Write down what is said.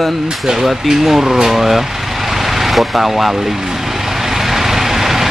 Jawa Timur ya, Kota Wali.